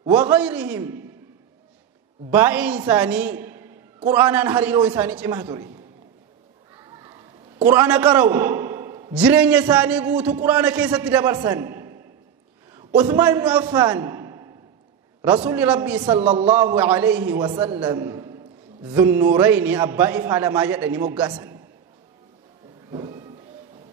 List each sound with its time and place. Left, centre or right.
0.2 s a man's voice: centre
2.3 s a man's voice: centre
6.7 s children playing: centre
7.7 s a man's voice: centre
16.0 s a man's voice: centre
22.8 s music: centre